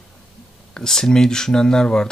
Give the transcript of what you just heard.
Silmeyi düşünenler vardı.